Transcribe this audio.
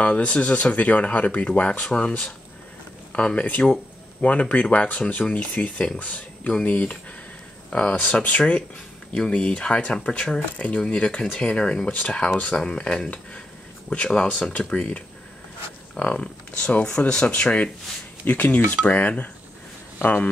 This is just a video on how to breed waxworms. If you want to breed waxworms, you'll need three things. You'll need substrate, you'll need high temperature, and you'll need a container in which to house them and which allows them to breed. So for the substrate, you can use bran.